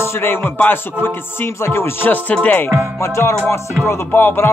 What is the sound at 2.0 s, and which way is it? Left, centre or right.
Music, left.